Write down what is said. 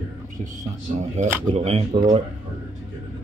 Just something like that, bit of lamproite.